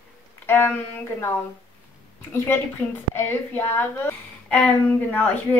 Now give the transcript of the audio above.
Genau. Ich werde übrigens 11 Jahre. Genau, ich will